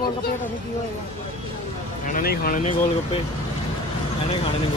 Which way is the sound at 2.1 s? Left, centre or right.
Left.